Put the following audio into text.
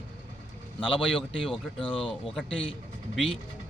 41 1B.